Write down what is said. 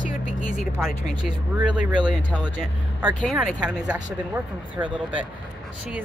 She would be easy to potty train. She's really, really intelligent. Our K9 Academy has actually been working with her a little bit. She is